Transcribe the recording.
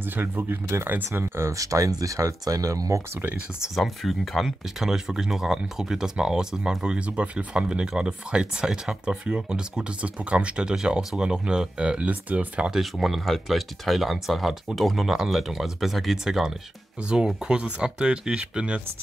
Sich halt wirklich mit den einzelnen Steinen sich halt seine MOCs oder ähnliches zusammenfügen kann. Ich kann euch wirklich nur raten, probiert das mal aus. Es macht wirklich super viel Fun, wenn ihr gerade Freizeit habt dafür. Und das Gute ist, das Programm stellt euch ja auch sogar noch eine Liste fertig, wo man dann halt gleich die Teileanzahl hat und auch noch eine Anleitung. Also besser geht's ja gar nicht. So, kurzes Update. Ich bin jetzt